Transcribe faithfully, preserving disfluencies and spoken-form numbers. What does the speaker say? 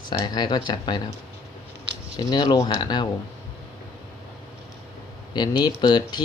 สายใครก็จัดไปนะครับ เป็นเนื้อโลหะนะครับผม เหรียญนี้เปิดที่